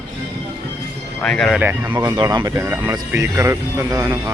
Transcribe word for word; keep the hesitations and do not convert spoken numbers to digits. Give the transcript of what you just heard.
ഭയങ്കര വില, നമുക്കൊന്നും തൊടാൻ പറ്റുന്നില്ല. നമ്മൾ സ്പീക്കർ എന്താണ്.